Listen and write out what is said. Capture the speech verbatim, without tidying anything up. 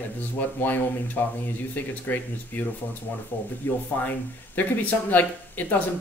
This is what Wyoming taught me, is you think it's great and it's beautiful and it's wonderful, but you'll find there could be something like it doesn't.